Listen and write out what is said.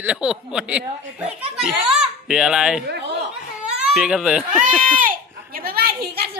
เร็ววันนี้ ผีอะไร ผีกระสือ อย่าไปว่าผีกระสื